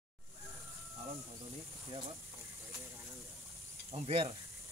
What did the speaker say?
Alon Bang Tony, siapa? Omber.